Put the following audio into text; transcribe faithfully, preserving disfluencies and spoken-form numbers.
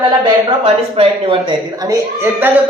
आपल्याला बॅकड्रॉप आणि स्प्राईट निवडता येतील. आणि एकदा जर.